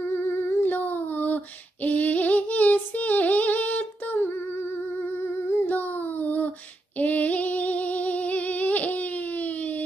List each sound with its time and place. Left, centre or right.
0.1 s child singing: left
5.2 s music: left
7.0 s humming: left
8.9 s a sound: left